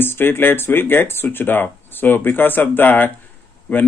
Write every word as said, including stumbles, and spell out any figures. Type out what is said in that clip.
Street lights will get switched off. So because of that, when